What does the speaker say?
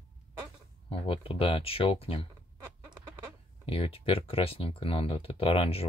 Вот туда отщелкнем. И вот теперь красненькую надо, вот эту оранжевую.